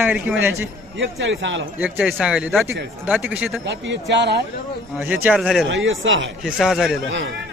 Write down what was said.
सांगायली किंमत यांची? 41 सांगायला. 41 सांगायली. दाती कशी येतं? दाती हे चार आहे. हे चार झालेलं आहे. हे सहा आहे. हे सहा झालेलं आहे.